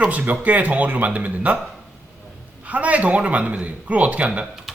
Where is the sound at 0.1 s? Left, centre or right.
Right.